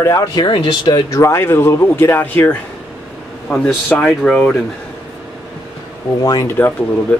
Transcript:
Out here and just drive it a little bit. We'll get out here on this side road and we'll wind it up a little bit.